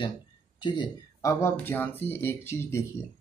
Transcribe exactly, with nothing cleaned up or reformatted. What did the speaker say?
ठीक है। अब आप ध्यान से एक चीज़ देखिए।